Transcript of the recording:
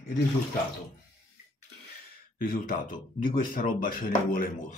Il risultato di questa roba ce ne vuole molto.